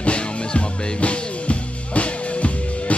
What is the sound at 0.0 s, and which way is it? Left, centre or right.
Music, left.